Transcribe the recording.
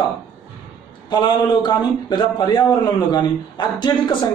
ఫలాలలో కానీ లేదా పర్యావరణంలో కానీ అత్యధిక సంఖ్య.